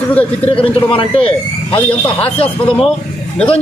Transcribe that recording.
చిత్రీకరించడం అనంటే అది ఎంత హాస్యాస్పదమో. నిజం.